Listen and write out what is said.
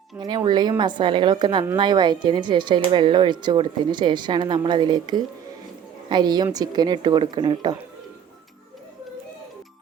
ഇങ്ങനെ ഉള്ളിയും മസാലകളൊക്കെ നന്നായി വഴറ്റിയതിന് ശേഷം അതിൽ വെള്ളം ഒഴിച്ച് കൊടുത്തതിന് ശേഷമാണ് നമ്മളതിലേക്ക് അരിയും ചിക്കനും ഇട്ട് കൊടുക്കുന്നത് കേട്ടോ.